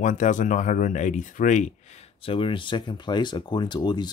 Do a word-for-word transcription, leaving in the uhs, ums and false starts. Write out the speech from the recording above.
one thousand nine hundred eighty-three. So we're in second place according to all these.